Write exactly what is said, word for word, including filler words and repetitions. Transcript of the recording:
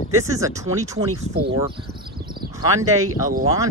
This is a twenty twenty-four Hyundai Elantra.